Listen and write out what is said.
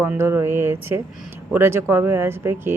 বন্ধ রয়েছে। ওরা যে কবে আসবে কি।